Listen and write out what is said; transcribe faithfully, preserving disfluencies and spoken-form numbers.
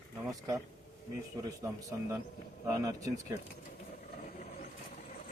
नमस्कार, मी सुरेश दाम संधान, राहणार चिंचखेड.